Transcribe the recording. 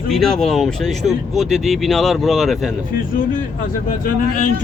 Bina bulamamışlar. İşte o dediği binalar buralar efendim. Füzuli Azerbaycan'ın en